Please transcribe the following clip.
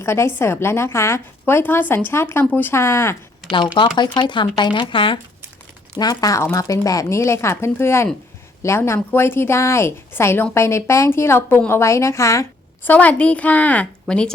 ก็ได้เสิร์ฟแล้วนะคะกล้วยทอดสัญชาติกัมพูชา เราก็ค่อยๆทำไปนะคะ หน้าตาออกมาเป็นแบบนี้เลยค่ะเพื่อนๆ แล้วนำกล้วยที่ได้ใส่ลงไปในแป้งที่เราปรุงเอาไว้นะคะ สวัสดีค่ะ วันนี้